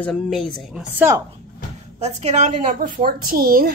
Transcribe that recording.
Is amazing. So let's get on to number 14.